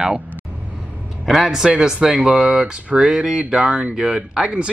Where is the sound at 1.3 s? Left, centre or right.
Centre.